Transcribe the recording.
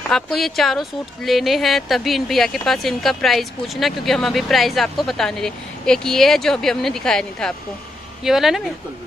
आपको ये चारों सूट लेने हैं तभी इन भैया के पास इनका प्राइस पूछना, क्योंकि हम अभी प्राइस आपको बता नहीं रहे। एक ये है जो अभी हमने दिखाया नहीं था आपको, ये वाला ना भैया?